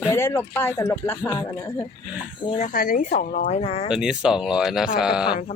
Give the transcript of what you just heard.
เดี๋ยวได้ลบป้ายกับลบราคากันนะ นี่นะคะอันนี้200นะ ตัวนี้200นะครับ กระถางธรร